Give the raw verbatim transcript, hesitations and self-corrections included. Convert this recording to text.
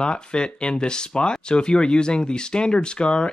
Not fit in this spot. So if you are using the standard SCAR.